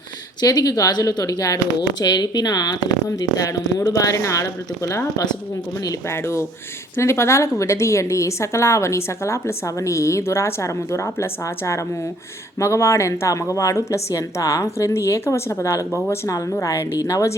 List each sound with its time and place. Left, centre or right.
0.4 s speech: left
2.0 s speech: left
3.2 s a woman's voice: left
16.3 s speech: left